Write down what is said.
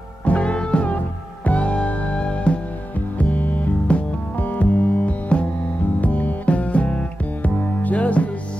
Just a